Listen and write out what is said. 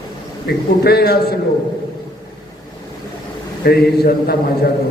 मी कुठेही असलो तरी ही जनता माझ्या.